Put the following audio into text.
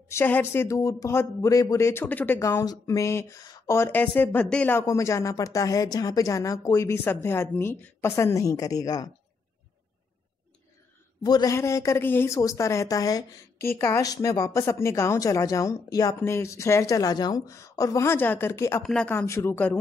शहर से दूर बहुत बुरे बुरे छोटे छोटे गांव में और ऐसे भद्दे इलाकों में जाना पड़ता है जहाँ पे जाना कोई भी सभ्य आदमी पसंद नहीं करेगा। वो रह रह करके यही सोचता रहता है कि काश मैं वापस अपने गांव चला जाऊं या अपने शहर चला जाऊं और वहां जा कर के अपना काम शुरू करूं।